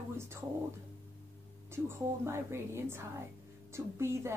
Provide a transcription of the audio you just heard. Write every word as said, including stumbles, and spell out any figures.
Was told to hold my radiance high, to be that.